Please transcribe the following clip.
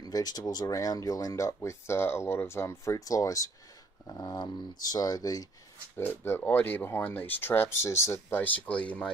And vegetables around, you'll end up with a lot of fruit flies. So the idea behind these traps is that basically you